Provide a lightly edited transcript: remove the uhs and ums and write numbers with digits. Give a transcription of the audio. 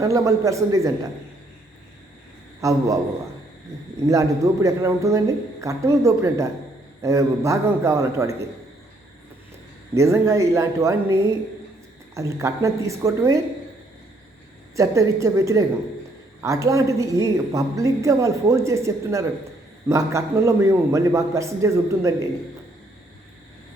కట్నంలో మళ్ళీ పర్సంటేజ్ అంట. అవ్వ అవ్వ, ఇలాంటి దోపిడీ ఎక్కడ ఉంటుందండి? కట్నంలో దోపిడీ అంట, భాగం కావాలంట వాడికి. నిజంగా ఇలాంటి వాడిని అది కట్నం తీసుకోవటమే చట్టరీత్యా వ్యతిరేకం. అట్లాంటిది ఈ పబ్లిక్గా వాళ్ళు ఫోన్ చేసి చెప్తున్నారు, మా కట్నంలో మేము మళ్ళీ మాకు పర్సంటేజ్ ఉంటుందండి అని.